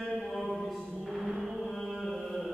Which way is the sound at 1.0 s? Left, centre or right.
Centre.